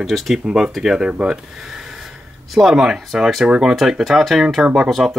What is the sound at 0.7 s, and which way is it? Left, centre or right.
Speech, centre.